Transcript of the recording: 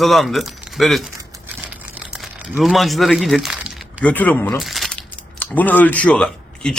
Böyle rulmancılara gidin, götürün bunu. Bunu ölçüyorlar.